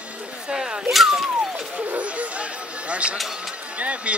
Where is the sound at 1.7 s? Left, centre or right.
Right.